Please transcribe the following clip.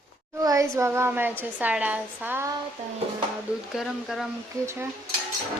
તો ગાઈઝ, વાગવામાં છે 7:30. અહીંયા દૂધ ગરમ કરવા મૂક્યું છે.